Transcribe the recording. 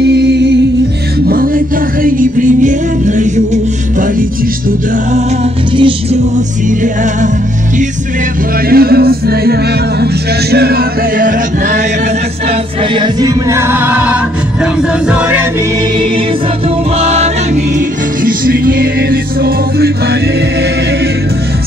Малой птахой неприметною полетишь туда, где ждет тебя. И светлая, и грустная, широкая, родная казахстанская земля. Там за зорями, за туманами, в тишине лесов и полей.